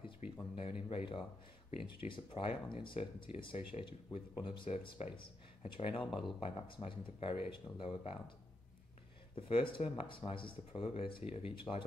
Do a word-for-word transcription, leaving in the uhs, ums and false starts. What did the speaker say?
To be unknown in radar, we introduce a prior on the uncertainty associated with unobserved space and train our model by maximizing the variational lower bound. The first term maximizes the probability of each LiDAR.